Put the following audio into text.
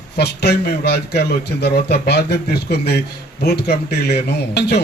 First time మేము రాజకీయాల్లో వచ్చిన తర్వాత బాధ్యత తీసుకుంది బూత్ కమిటీ లేను. కొంచెం.